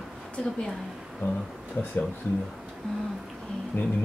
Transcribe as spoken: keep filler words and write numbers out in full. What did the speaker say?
这个不要。啊，它小只啊。嗯，你你们。